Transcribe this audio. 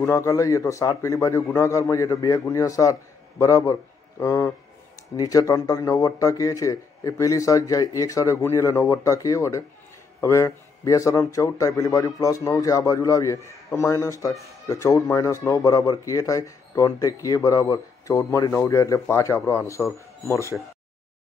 ગુણાકાર લઈએ તો 7 પેલી બાજુ ગુણાકારમાં જઈએ તો 2 ગુણ્યા 7 બરાબર નીચે 3 3 9 વત્તા કે છે, એ પેલી સાઈડ જાય, એક સાથે ગુણીએ એટલે 9 વત્તા કે વધે. હવે 2 સતમ 14 થાય, પેલી બાજુ પ્લસ 9 છે, આ બાજુ લાવીએ તો માઇનસ થાય, તો 14 માઇનસ 9 બરાબર કે થાય. તો અંતે કે બરાબર 14માંથી 9 જાય એટલે 5 આપણો આન્સર મળશે.